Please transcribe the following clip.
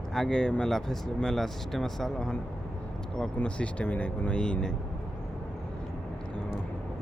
আগে মেলা মেলা সিস্টেম আসাল, এখন আবার কোনো সিস্টেমই নাই, কোনো ই নাই। তো।